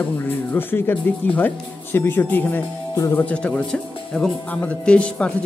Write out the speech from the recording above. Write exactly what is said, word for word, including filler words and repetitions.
এবং রস্বইকার দিয়ে কী হয় সে বিষয়টি এখানে তুলে ধরার চেষ্টা করেছে। এবং আমাদের তেইশ পাঠে।